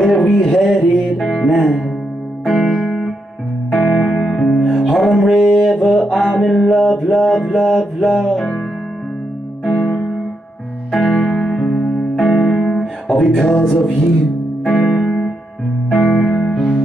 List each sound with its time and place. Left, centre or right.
0.3 s music: centre
4.9 s music: centre
5.6 s mantra: centre
9.7 s music: centre
10.9 s music: centre